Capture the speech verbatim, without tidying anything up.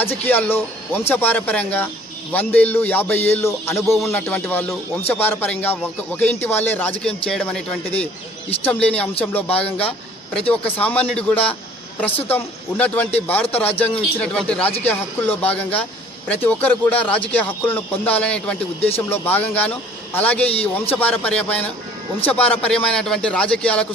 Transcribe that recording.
రాజకీయాల్లో వంశపారపర్యంగా వందేళ్ళు యాభై ఏళ్ళు అనుభవం ఉన్నటువంటి వాళ్ళు వంశపారపర్యంగా ఒక ఒక ఇంటి వాళ్ళే రాజకీయం చేయడం అనేటువంటిది ఇష్టం లేని అంశంలో భాగంగా ప్రతి ఒక్క సామాన్యుడు కూడా ప్రస్తుతం ఉన్నటువంటి భారత రాజ్యాంగం ఇచ్చినటువంటి రాజకీయ హక్కుల్లో భాగంగా ప్రతి ఒక్కరు కూడా రాజకీయ హక్కులను పొందాలనేటువంటి ఉద్దేశంలో భాగంగాను, అలాగే ఈ వంశపారపర్యమైన వంశపారపర్యమైనటువంటి రాజకీయాలకు.